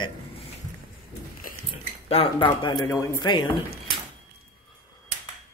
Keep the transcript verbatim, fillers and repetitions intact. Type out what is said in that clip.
About, about that annoying fan.